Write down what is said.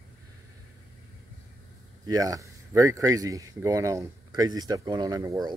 Yeah, very crazy going on. Crazy stuff going on in the world.